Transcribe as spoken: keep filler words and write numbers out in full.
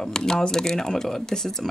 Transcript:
NARS Laguna. Oh my god, this is my